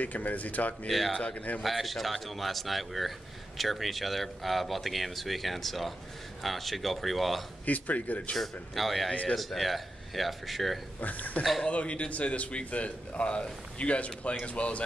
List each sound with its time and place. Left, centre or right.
0.0 s speech: left
0.8 s speech: centre
7.6 s a man's voice: left
8.4 s speech: centre
11.0 s speech: left
11.7 s a man's voice: left